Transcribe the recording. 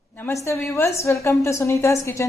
ನಮಸ್ತೆ viewers, welcome to Sunitha's kitchen.